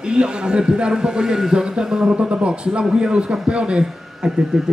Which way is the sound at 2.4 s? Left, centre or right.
Right.